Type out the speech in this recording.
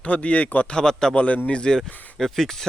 দিয়ে কথাবার্তা বলেন, নিজের পিকচার।